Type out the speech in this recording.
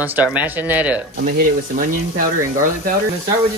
I'm going to start mashing that up. I'm going to hit it with some onion powder and garlic powder. I'm going to start with